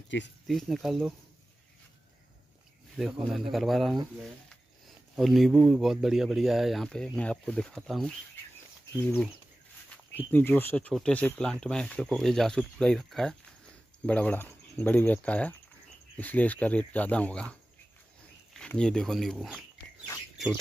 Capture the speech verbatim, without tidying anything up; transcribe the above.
तीस निकाल लो। देखो मैं निकलवा रहा हूँ। और नींबू भी बहुत बढ़िया बढ़िया है यहाँ पे, मैं आपको दिखाता हूँ। नींबू कितनी जोर से छोटे से प्लांट में, देखो ये जासूद पूरा ही रखा है, बड़ा बड़ा बड़ी बैग का है, इसलिए इसका रेट ज़्यादा होगा। ये देखो नींबू छोटे।